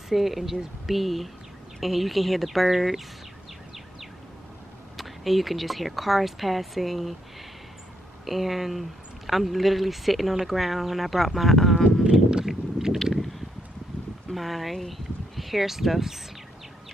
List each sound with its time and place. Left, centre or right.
0.1 s speech: centre
4.9 s speech: centre
8.3 s speech: centre
12.1 s clip-clop: right
13.0 s a sound: centre
14.3 s speech: centre